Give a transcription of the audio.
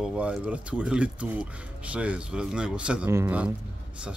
Ovaj, brate, u elitu 6, brate, nego 7, znaš. Sa